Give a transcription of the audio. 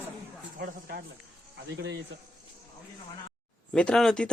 थोडंसं काढलं, आता इकडे यायचं. मित्रांनो, तिथं.